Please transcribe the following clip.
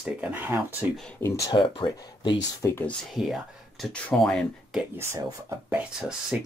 And how to interpret these figures here to try and get yourself a better signal.